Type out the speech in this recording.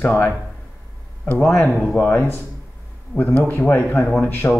Sky. Orion will rise with the Milky Way kind of on its shoulder.